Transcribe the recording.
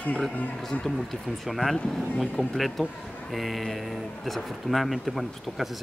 Es un recinto multifuncional, muy completo. Desafortunadamente, bueno, pues toca.